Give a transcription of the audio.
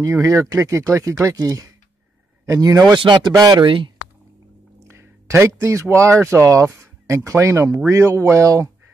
You hear clicky, clicky, clicky, and you know it's not the battery. Take these wires off and clean them real well.